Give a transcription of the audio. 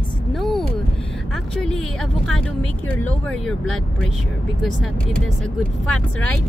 I said, "No, actually avocado make you lower your blood pressure because it has a good fats, right?"